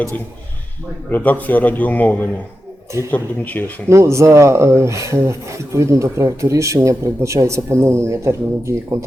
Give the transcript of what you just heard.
Редакція радіомовлення. Віктор Демчишин. Ну, відповідно до проекту рішення передбачається поновлення терміну дії контракту.